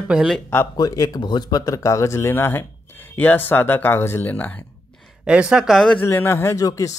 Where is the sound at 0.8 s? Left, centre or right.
Left.